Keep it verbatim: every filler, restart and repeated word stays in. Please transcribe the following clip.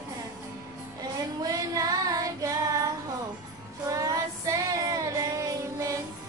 And when I got home, so I said amen.